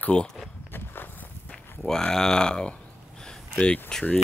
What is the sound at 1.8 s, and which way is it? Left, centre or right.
Speech, centre.